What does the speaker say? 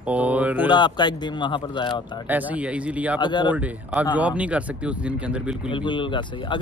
और पूरा आपका एक दिन वहाँ पर ज़ाया होता है। ऐसे ही है, इजीली आपका होल डे आप जॉब नहीं कर सकते उस दिन के अंदर, बिल्कुल। बिल्कुल ऐसे ही।